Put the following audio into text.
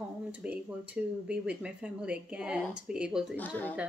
Home, to be able to be with my family again, to be able to enjoy the